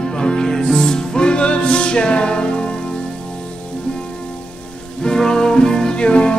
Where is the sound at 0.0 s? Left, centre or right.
Left.